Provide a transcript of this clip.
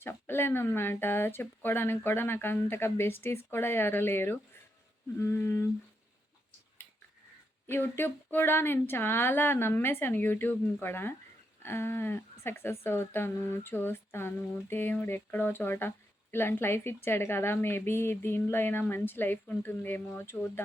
చెప్పలేననమాట. చెప్పుకోవడానికి కూడా నాకు అంతగా బెస్టీస్ కూడా ఎవరు లేరు. హ్మ్. యూట్యూబ్ కూడా నేను చాలా నమ్మేసాను యూట్యూబ్ని కూడా. సక్సెస్ అవుతాను, చూస్తాను, దేవుడు ఎక్కడో చోట ఇలాంటి లైఫ్ ఇచ్చాడు కదా! మేబీ దీనిలో అయినా మంచి లైఫ్ ఉంటుందేమో చూద్దాం.